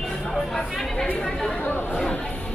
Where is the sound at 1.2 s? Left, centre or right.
Centre.